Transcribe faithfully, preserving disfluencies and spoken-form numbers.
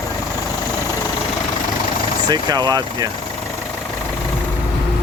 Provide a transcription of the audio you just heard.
Syka ładnie.